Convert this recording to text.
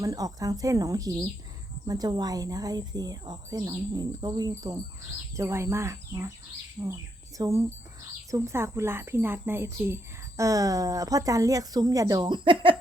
มันออกทางเส้นหนองหิน มันจะไวนะคะ FC ออกเส้นหนองหินก็วิ่งตรงจะไวมากเนาะ ซุ้มซากุระพี่นัทนะ FC พ่อจันเรียกซุ้มยาดอง